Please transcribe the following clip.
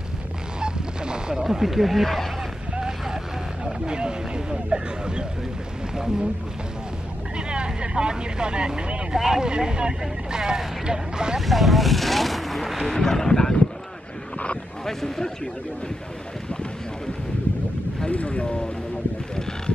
Stop it your hip. Ma è sempre acceso. Ah, io non l'ho neanche.